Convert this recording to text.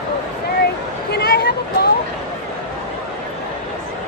Sorry, can I have a ball?